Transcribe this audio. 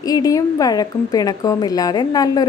ഇടിയും വഴക്കും പിണക്കവും ഇല്ലാതെ നല്ലൊരു